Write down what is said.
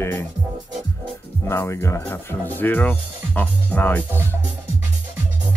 Now we're gonna have from 0. Oh, now it's.